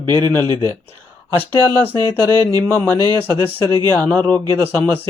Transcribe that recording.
ಬೇರಿನಲ್ಲಿದೆ. ಅಷ್ಟೇ ಅಲ್ಲ ಸ್ನೇಹಿತರೆ, ನಿಮ್ಮ ಮನೆಯ ಸದಸ್ಯರಿಗೆ ಅನಾರೋಗ್ಯದ ಸಮಸ್ಯೆ.